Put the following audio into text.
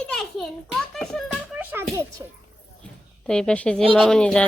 দেখেন কত সুন্দর করে সাজিয়েছে। তো এই পাশে যে মামনিরা।